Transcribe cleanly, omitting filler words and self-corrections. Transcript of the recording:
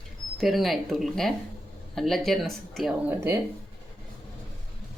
பெருங்காயத்தூளுங்க, நல்லா ஜீரண சக்தி ஆகுங்க அது.